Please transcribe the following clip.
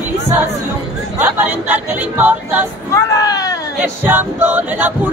Y aparentar que le importas, echándole la culpa.